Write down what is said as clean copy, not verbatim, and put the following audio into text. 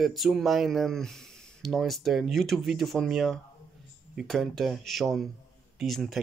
Zu meinem neuesten YouTube-Video von mir. Ihr könnt schon diesen Text.